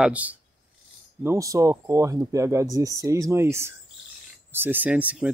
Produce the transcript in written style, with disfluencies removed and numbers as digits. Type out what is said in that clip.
Não só ocorre no pH 16, mas o CCN